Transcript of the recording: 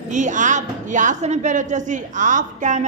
ఈ ఆసనం పేరు వచ్చేసి హాఫ్ క్యామెల్.